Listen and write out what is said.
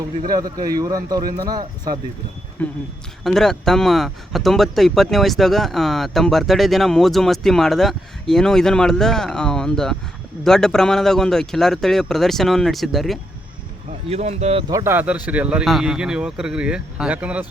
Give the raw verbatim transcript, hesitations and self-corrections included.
ಹೋಗ್ದಿದ್ರೆ ಅದಕ್ಕೆ ಇವ್ರಂಥವ್ರಿಂದನ ಸಾಧ್ಯ ಐತ್ರಿ. ಹ್ಮ್ ಹ್ಮ್. ಅಂದ್ರೆ ತಮ್ಮ ಹತ್ತೊಂಬತ್ತು ಇಪ್ಪತ್ತನೇ ವಯಸ್ಸದಾಗ ಆ, ತಮ್ಮ ಬರ್ತಡೇ ದಿನ ಮೋಜು ಮಸ್ತಿ ಮಾಡ್ದ, ಏನೋ ಇದನ್ನು ಮಾಡ್ದ, ಒಂದು ದೊಡ್ಡ ಪ್ರಮಾಣದಾಗ ಒಂದು ಖಿಲಾರಿ ತಳಿಯ ಪ್ರದರ್ಶನವನ್ನು ನಡೆಸಿದ್ದಾರೆ ರೀ. ಹಾ, ಇದೊಂದು ದೊಡ್ಡ ಆದರ್ಶ ರೀ ಎಲ್ಲರಿಗೆ, ಈಗಿನ ಯುವಕರಿಗೆ ರೀ. ಯಾಕಂದ್ರೆ.